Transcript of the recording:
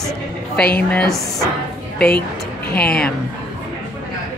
Famous baked ham.